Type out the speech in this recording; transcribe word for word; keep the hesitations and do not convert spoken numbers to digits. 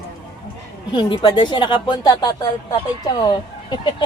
Hindi pa daw siya nakapunta, tata, Tatay Chang, oh.